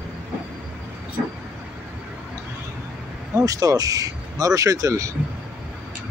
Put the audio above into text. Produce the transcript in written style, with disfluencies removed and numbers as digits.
Ну что ж, нарушитель.